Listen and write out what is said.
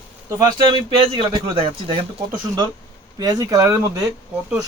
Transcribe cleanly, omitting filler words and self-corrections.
তো ফার্স্টে আমি পেঁয়াজি কালারটা খুলে দেখাচ্ছি। দেখেন তো কত সুন্দর পেঁয়াজি কালারের মধ্যে কত।